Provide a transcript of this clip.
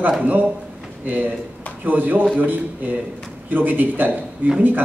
学の表示をより広げていきたいというふうに考